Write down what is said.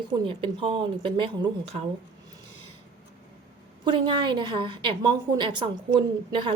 คุณเนี่ยเป็นพ่อหรือเป็นแม่ของลูกของเขา พูดง่ายๆนะคะ แอบมองคุณแอบส่องคุณนะคะ